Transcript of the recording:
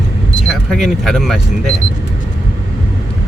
확연히 다른 맛인데.